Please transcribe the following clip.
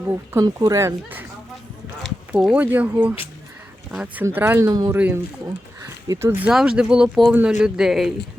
Був конкурент по одягу центральному ринку. І тут завжди було повно людей.